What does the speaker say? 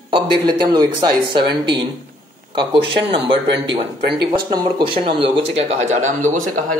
अब देख लेते हैं हम लोग एक्सरसाइज 17 का question number 21। 21 number question में हम लोगों से क्या कहा जा रहा है, हम लोगों से कहा